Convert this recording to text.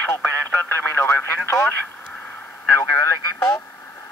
Superstar 3900, lo que da el equipo.